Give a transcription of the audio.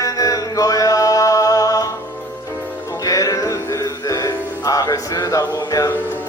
되는 거야. 고개를 흔들흔들 악을 쓰다 보면.